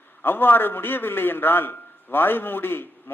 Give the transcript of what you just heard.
அவ்வாறு முடியவில்லை என்றால் வாய் மூடி.